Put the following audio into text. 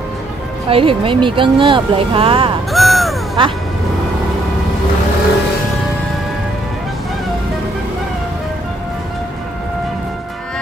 ไปถึงไม่มีก็เงิบเลยค่ะ ไป